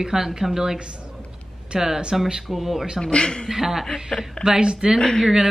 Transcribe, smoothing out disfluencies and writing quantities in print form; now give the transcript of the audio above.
You can't come to summer school or something like that. But I just didn't think you were going to